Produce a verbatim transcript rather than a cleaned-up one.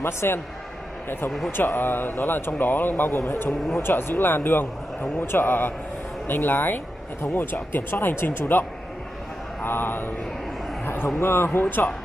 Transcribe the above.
SmartSense. Hệ thống hỗ trợ đó là trong đó bao gồm hệ thống hỗ trợ giữ làn đường, hệ thống hỗ trợ đánh lái, hệ thống hỗ trợ kiểm soát hành trình chủ động, à, hệ thống hỗ trợ.